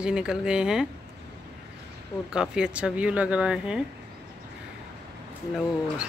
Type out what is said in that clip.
जी निकल गए हैं और काफ़ी अच्छा व्यू लग रहा है। और।